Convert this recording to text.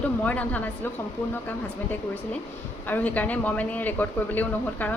মই ৰন্ধা নাছিলোঁ, সম্পূৰ্ণ কাম হাজবেণ্ডে কৰিছিলে আৰু সেইকাৰণে মই মানে ৰেকৰ্ড কৰিবলৈও নহ'ল, কাৰণ।